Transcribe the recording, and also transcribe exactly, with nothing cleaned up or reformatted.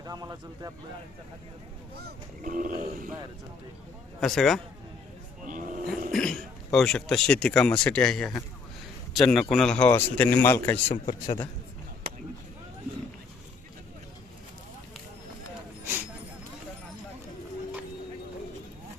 कामाला चलते आपलं, बाहेर चलते. असं का? पाहू शकता, शेती कामासाठी आहे हा. ज्यांना कोणाला हवा असेल त्यांनी मालकाशी संपर्क साधा.